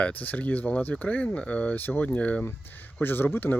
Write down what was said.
Це Сергій з Walnut Ukraine. Сьогодні хочу зробити.